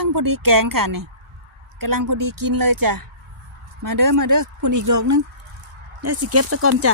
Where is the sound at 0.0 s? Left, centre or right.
Right.